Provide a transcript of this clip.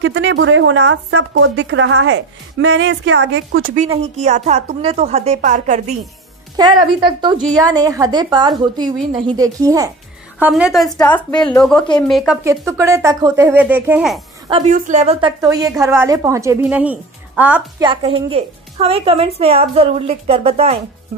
कितने बुरे होना सबको दिख रहा है। मैंने इसके आगे कुछ भी नहीं किया था, तुमने तो हदें पार कर दी। खैर अभी तक तो जिया ने हदें पार होती हुई नहीं देखी है। हमने तो इस टास्क में लोगों के मेकअप के टुकड़े तक होते हुए देखे हैं, अभी उस लेवल तक तो ये घर वाले पहुंचे भी नहीं। आप क्या कहेंगे, हमें कमेंट्स में आप जरूर लिख कर बताएं।